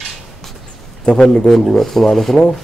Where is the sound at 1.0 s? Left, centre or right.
Left.